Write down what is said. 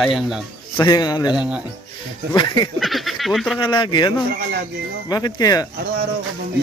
Sayang lang. Sayang ang alin. Kaya nga eh. Kontra ka lagi, ano? Kontra ka lagi, no? Bakit kaya? Araw-araw ka bumili.